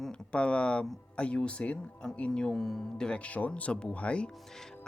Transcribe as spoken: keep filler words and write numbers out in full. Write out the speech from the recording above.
Para ayusin ang inyong direksyon sa buhay.